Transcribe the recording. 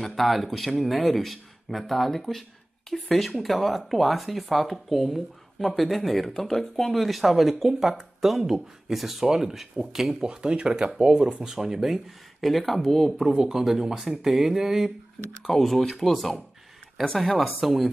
Metálicos, tinha minérios metálicos, que fez com que ela atuasse de fato como uma pederneira. Tanto é que quando ele estava ali compactando esses sólidos, o que é importante para que a pólvora funcione bem, ele acabou provocando ali uma centelha e causou a explosão. Essa relação